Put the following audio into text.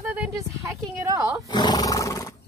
Rather than just hacking it off.